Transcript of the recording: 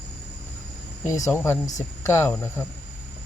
ปี 2019 นะครับ